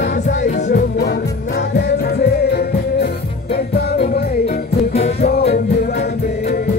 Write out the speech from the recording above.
Civilization, one identity. They found a way to control you and me.